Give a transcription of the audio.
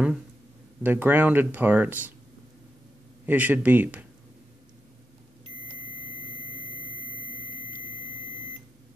The grounded parts, it should beep.